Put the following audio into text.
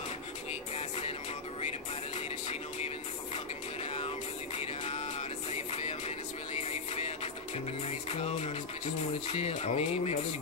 We got Santa Margarita by the liter. She know even if I'm fucking with her, I don't really need her. Ah, that's how you feel, man. That's really how you feel. 'Cause the pimpin' nice cold. All these bitches wanna chill. I mean, maybe she.